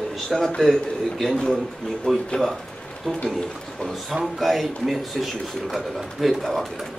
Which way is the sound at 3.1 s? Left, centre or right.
Centre.